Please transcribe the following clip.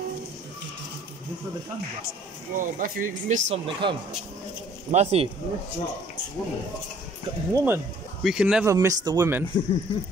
Is this where the guns are? Whoa, Matthew, you missed something, come. Matthew. Woman. Woman. We can never miss the women.